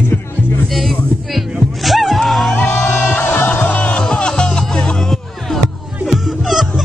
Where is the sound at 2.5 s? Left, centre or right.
Left.